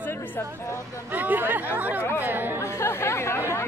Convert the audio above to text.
Said reception. A little bit.